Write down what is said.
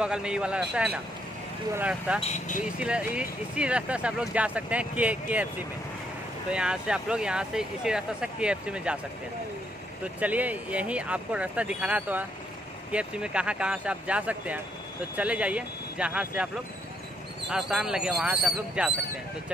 बगल में ये वाला रास्ता है ना, ये वाला रास्ता, तो इसी रास्ता से आप लोग जा सकते हैं KFC में। तो यहाँ से आप लोग यहाँ से इसी रास्ता से KFC में जा सकते हैं। तो चलिए यहीं आपको रास्ता दिखाना तो KFC में कहाँ कहाँ से आप जा सकते हैं। तो चले जाइए, जहाँ से आप लोग आसान लगे वहाँ से आप लोग जा सकते हैं। तो।